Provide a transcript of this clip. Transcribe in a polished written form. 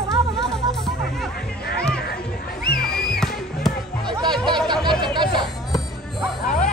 Ahí está, ahí está, ahí está, cacha, cacha.